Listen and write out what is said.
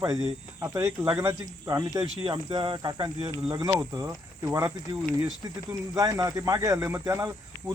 पाहिजे. आता एक लग्नाची, आम्ही त्या दिवशी आमच्या काकांचे लग्न होतं, ते वरातीची ST तिथून जायना, ते मागे आले, मग त्यांना.